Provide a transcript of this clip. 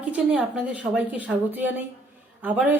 কিচেনে আপনাদের সবাইকে স্বাগত জানাই। আবারও।